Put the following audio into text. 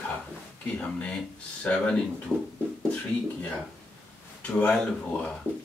कि हमने 7 इंटू 3 किया, 12 हुआ।